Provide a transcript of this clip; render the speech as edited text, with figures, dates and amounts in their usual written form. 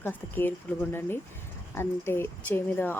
కాస్త కేర్ఫుల్గా ఉండండి. అంటే చేయి మీద.